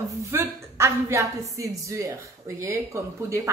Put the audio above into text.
Veut arriver à te séduire, ok? Comme pour des.